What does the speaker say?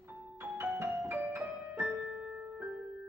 (no speech)